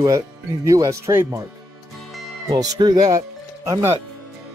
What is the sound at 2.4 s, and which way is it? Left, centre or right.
Speech, right.